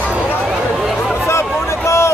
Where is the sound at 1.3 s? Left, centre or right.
Left.